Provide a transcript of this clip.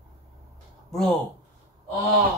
Bro. Oh.